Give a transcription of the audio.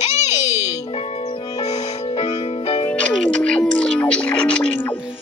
Hey!